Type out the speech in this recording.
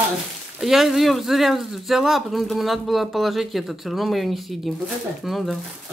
Я ее зря взяла, а потом думаю, надо было положить этот, все равно мы ее не съедим. Вот это? Ну да.